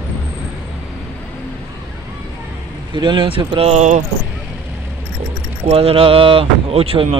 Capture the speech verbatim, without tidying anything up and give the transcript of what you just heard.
Jirón Leoncio Prado, cuadra ocho de.